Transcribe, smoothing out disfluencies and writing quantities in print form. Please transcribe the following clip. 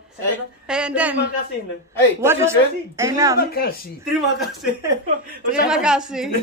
Hey, and then Terima kasih. Hey, What is Amen. Terima kasih. Terima kasih. Terima kasih.